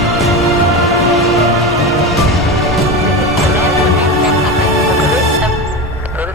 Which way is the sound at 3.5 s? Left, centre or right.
Right.